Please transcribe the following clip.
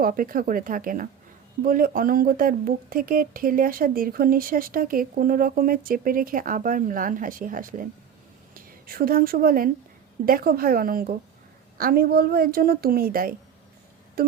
অপেক্ষা করে থাকে না বলে অনঙ্গ তার বুক থেকে ঠেলে আসা দীর্ঘ নিঃশ্বাসটাকে কোনো রকমের চেপে রেখে আবার ম্লান হাসি হাসলেন। সুধাংশু বলেন, দেখো ভাই অনঙ্গ, আমি বলবো এর জন্য তুমিই দায়ী। তুমি।